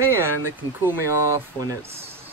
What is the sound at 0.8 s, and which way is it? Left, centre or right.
Speech, centre.